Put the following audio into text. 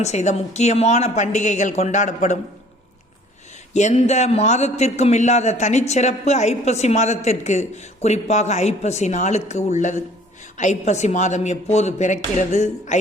செய்த முக்கியமான பண்டிகைகள் கொண்டாடப்படும். எந்த மாதத்திற்கும் இல்லாத தனிச்சிறப்பு ஐப்பசி மாதத்திற்கு, குறிப்பாக ஐப்பசி நாளுக்கு உள்ளது. ஐப்பசி மாதம் எப்போது பிறக்கிறது?